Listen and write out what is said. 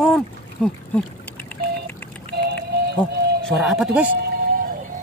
Oh, suara apa tuh guys?